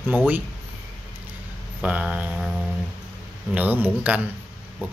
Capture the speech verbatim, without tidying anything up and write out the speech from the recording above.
Muối và nửa muỗng canh bột.